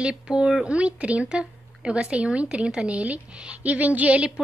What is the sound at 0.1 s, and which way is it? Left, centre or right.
Speech, centre.